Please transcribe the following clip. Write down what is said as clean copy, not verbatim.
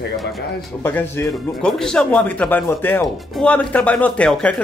Pega bagagem? O bagageiro. Como que chama o homem que trabalha no hotel? O homem que trabalha no hotel, quer que